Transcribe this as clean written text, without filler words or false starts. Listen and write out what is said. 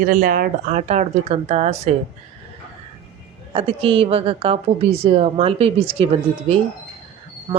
ನೀರಲ್ಲಿ ಆಟ ಆಡಬೇಕಂತ ಆಸೆ. ಅದಕ್ಕೆ ಇವಾಗ ಕಾಪು ಬೀಚ್, ಮಾಲ್ಪೆ ಬೀಚ್ಗೆ ಬಂದಿದ್ವಿ.